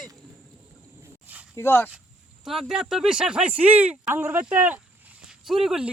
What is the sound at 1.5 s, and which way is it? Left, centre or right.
Speech, left.